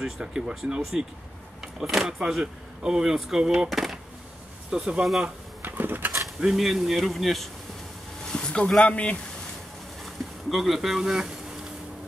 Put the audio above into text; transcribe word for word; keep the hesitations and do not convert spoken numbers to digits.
Takie właśnie nauszniki. Osłona twarzy obowiązkowo stosowana wymiennie również z goglami. Gogle pełne.